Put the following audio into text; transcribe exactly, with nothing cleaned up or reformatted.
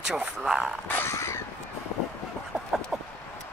Fly.